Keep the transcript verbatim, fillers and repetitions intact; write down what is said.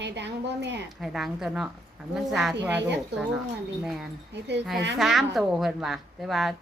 ให้ดังบ่แม่ ให้ดังตัวเนาะให้มันซาทั่วโลกตัวเนาะแมน ให้ถือ ให้สามโตเพิ่นว่าแต่ว่า